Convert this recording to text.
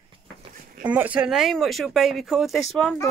And what's her name? What's your baby called, this one?